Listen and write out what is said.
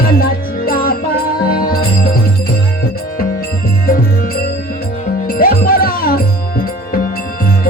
नाची बाबा. ए पोरा.